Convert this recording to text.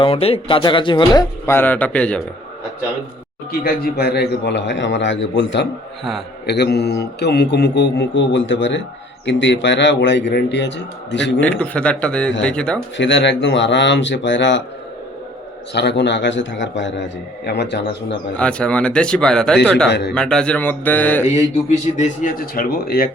মোটামুটি কাছাকাছি হলে পায়রাটা পেয়ে যাবে। আচ্ছা, আমি কি কাগজি পায়রা একে বলা হয়, আমরা আগে বলতাম। হ্যাঁ। একে কেউ মুকো মুকো মুকো বলতে পারে, কিন্তু এ পায়রা ওড়াই গ্যারান্টি আছে দেশিগুলো। একটু ফেদারটা দেখিয়ে দাও। ফেদার একদম আরামসে পায়রা সারাক্ষণ আকাশে থাকার পায়রা আছে, এ আমার জানাশোনা পায়রা। আচ্ছা, মানে দেশি পায়রা তাই তো? এটা দেশি পায়রা এটা। ম্যাড্রাসের মধ্যে। হ্যাঁ, এই দু পিসই দেশি আছে, ছাড়বো। এই এক।